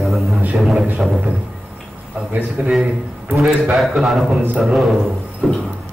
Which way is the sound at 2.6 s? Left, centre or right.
Right.